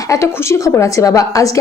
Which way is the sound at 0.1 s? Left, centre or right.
Left.